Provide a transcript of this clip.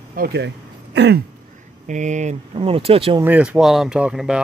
Okay, and I'm going to touch on this while I'm talking about